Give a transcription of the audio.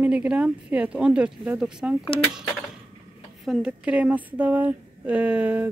Miligram, fiyatı 14 lira 90 kuruş. Fındık kreması da var.